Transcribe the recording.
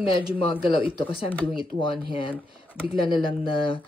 Medyo magalaw ito kasi I'm doing it one hand. Bigla na lang na.